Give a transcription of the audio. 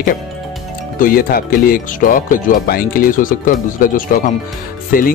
ठीक है, तो ये था आपके लिए एक स्टॉक जो आप बाइंग के लिए सोच सकते हो। और दूसरा जो स्टॉक हम सेलिंग